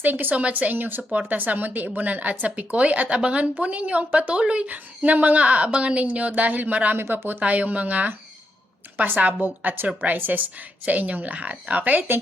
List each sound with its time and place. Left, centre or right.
0.0 s a woman's voice: right
6.9 s speech: right
7.3 s speech: right